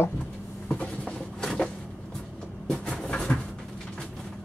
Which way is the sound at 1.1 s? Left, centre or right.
Centre.